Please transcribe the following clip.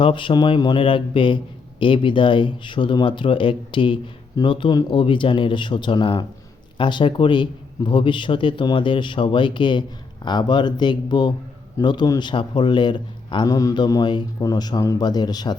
সব সময় মনে রাখবে, এ বিদায় শুধুমাত্র একটি নতুন অভিযানের সূচনা। আশা করি ভবিষ্যতে তোমাদের সবাইকে আবার দেখব নতুন সাফল্যের আনন্দময় কোনো সংবাদের সাথে।